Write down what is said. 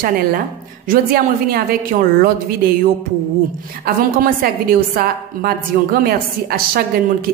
Chanèl la. Jodi a mwen vini avèk yon lòt videyo pou ou. Avan m kòmanse ak videyo sa, m ap di yon gran mèsi a chak grenn moun ki.